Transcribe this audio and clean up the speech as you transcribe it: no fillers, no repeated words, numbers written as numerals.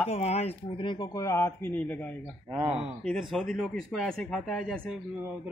तो वहाँ इस पुदीने को कोई हाथ भी नहीं लगाएगा। हाँ। इधर सऊदी लोग इसको ऐसे खाता है जैसे उधर।